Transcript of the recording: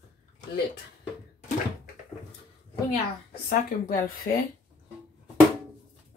Lèt. Kounya, sa ke m pral fè.